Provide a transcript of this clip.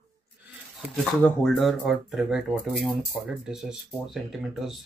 So this is a holder or trivet, whatever you want to call it. This is 4 centimeters